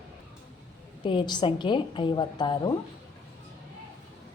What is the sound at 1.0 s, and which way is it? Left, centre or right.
A woman's voice, centre.